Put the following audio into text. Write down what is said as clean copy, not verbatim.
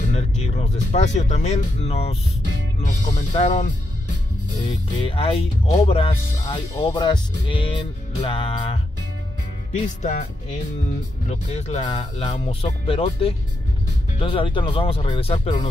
Tener que irnos despacio. También nos comentaron que hay obras en la pista, en lo que es la Amozoc Perote. Entonces ahorita nos vamos a regresar, pero nos